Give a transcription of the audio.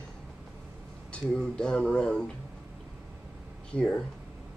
To down around here.